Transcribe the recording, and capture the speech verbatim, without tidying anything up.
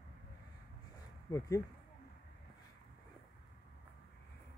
Bakayım.